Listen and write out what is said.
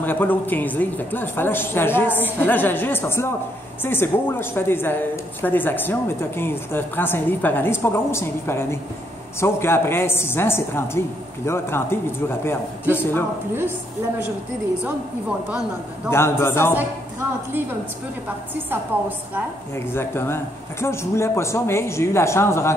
Pas l'autre 15 livres. Fait que là, il fallait que j'agisse. Fallait que j'agisse parce que là, tu sais, c'est beau, là, je fais des actions, mais tu prends 5 livres par année. C'est pas gros, 5 livres par année. Sauf qu'après 6 ans, c'est 30 livres. Puis là, 30 livres, il est dur à perdre. Fait que là, c'est là. En plus, la majorité des hommes, ils vont le prendre dans le bedon. Dans le bedon. Ça serait 30 livres un petit peu répartis, ça passerait. Exactement. Fait que là, je voulais pas ça, mais j'ai eu la chance de rencontrer